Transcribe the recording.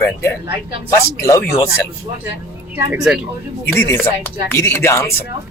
అంటే first love yourself. Exactly. ఇది నిజం, ఇది ఆన్సర్.